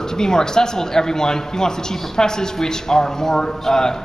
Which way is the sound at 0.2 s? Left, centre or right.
Left.